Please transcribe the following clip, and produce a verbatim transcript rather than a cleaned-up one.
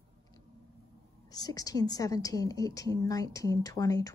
sixteen, seventeen, eighteen, nineteen, twenty,